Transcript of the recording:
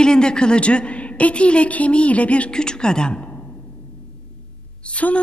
Elinde kılıcı, etiyle kemiğiyle bir küçük adam. Sonunda.